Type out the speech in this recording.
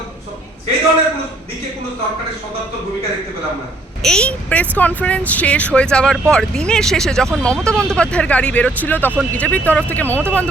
সেই ধরনের কোনো দিকে কোনো সরকারের সদর্থক ভূমিকা দেখতে পেলাম না। এই প্রেস কনফারেন্স শেষ হয়ে যাওয়ার পর দিনের শেষে যখন মমতা বন্দ্যোপাধ্যায়ের গাড়ি বেরোচ্ছিল, তখন বিজেপির তরফ থেকে মমতা বন্দ্যোপাধ্যায়।